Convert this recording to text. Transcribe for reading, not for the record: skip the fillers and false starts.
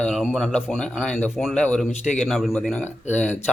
ரொம்ப நல்ல ஃபோனு. ஆனால் இந்த ஃபோனில் ஒரு மிஸ்டேக் என்ன அப்படின்னு பார்த்தீங்கன்னா,